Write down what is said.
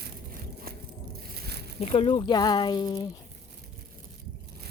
นี่ก็ลูกใหญ่